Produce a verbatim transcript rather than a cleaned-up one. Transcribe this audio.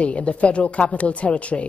In the Federal Capital Territory.